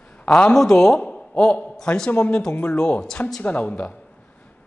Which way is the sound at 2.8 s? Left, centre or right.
Centre.